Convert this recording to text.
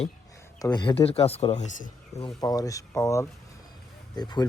তবে হেডের কাজ করা হয়েছে এবং পাওয়ার ফুয়েল।